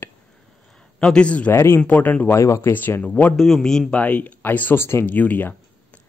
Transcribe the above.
Now this is very important Viva question. What do you mean by isosthenuria?